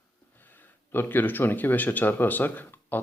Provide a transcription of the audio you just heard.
4 kere 3 12, 5'e çarparsak.